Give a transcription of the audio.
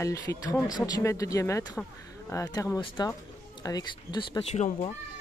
Elle fait 30 cm de diamètre, thermostat, avec deux spatules en bois.